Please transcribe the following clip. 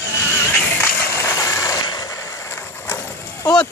От.